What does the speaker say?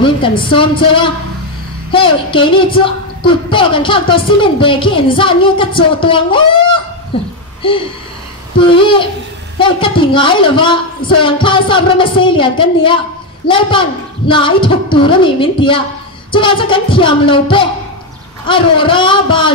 Kan sawm cheu a, hei keini chu kut pawh kan thlak tawh, cement bag hi engzat nge ka chawh tawh ang aw tih hi hei ka ti ngai lova, sawi ang khan sap rama sei lian kan ni a, Lalpan hna i thawk tur a ni min ti a, chuvang chuan kan thiam lo pawh a rawhra bal.